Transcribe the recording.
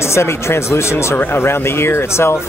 Semi-translucence around the ear itself.